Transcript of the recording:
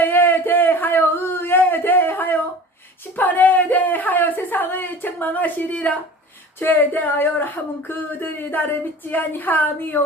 대하여, 의에 대하여, 심판에 대하여 세상을 책망하시리라. 죄에 대하여라 함은 그들이 나를 믿지 아니함이요.